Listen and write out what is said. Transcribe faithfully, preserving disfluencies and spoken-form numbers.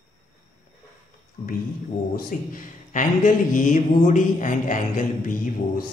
B O C. Angle A O D and angle B O C.